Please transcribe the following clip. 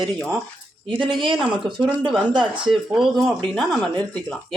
தெரியும். இதுலேயே நமக்கு சுருண்டு வந்தாச்சு போதும் அப்படின்னா நம்ம நிறுத்திக்கலாம்.